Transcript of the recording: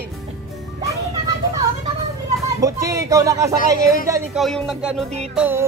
Butchi, ikaw nakasakay ngayon dyan. Ikaw yung nag-ano dito.